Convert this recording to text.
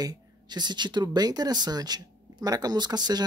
Achei esse título bem interessante. Tomara que a música seja